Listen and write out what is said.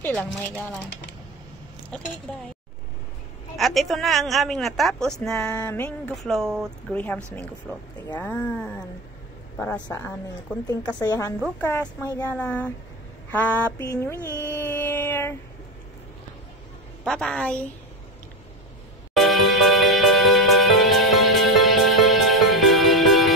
Lang, mga higala. Okay, bye. At ito na ang aming natapos na mango float, Graham's Mango Float. Ayan. Para sa aming kunting kasayahan bukas, mga higala. Happy New Year! Bye-bye!